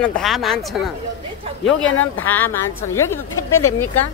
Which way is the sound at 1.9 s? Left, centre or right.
Left.